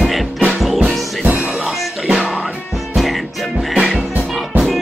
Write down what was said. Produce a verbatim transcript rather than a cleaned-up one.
Ne petollisen kalastajan kääntämään.